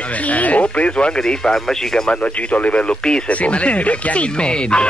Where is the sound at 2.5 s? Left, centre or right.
Left.